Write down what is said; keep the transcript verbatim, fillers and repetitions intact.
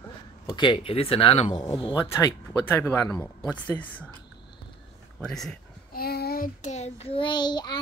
Okay, it is an animal. Oh, what type? What type of animal? What's this? What is it? Uh, the grey.